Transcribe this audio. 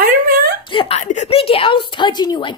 Miguel's touching you. I